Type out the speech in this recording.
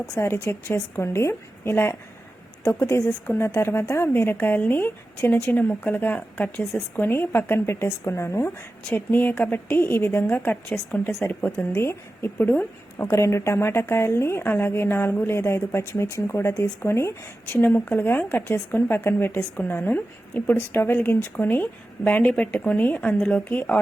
ఒకసారి చెక్ చేసుకోండి. ఇలా తొక్కు తీసేసుకున్న తర్వాత బీరకాయల్ని చిన్న చిన్న ముక్కలుగా కట్ చేసేసుకొని పక్కన పెట్టేసుకున్నాను. చట్నీయే కాబట్టి ఈ విధంగా కట్ చేసుకుంటే సరిపోతుంది. ఇప్పుడు ఒక 2 టమాటా కాయల్ని అలాగే 4 లేదా 5 పచ్చిమిర్చిని కూడా తీసుకొని చిన్న ముక్కలుగా కట్ చేసుకొని పక్కన పెట్టేసుకున్నాను. ఇప్పుడు స్టవ్ వెలిగించుకొని బ్యాండీ పెట్టుకొని అందులోకి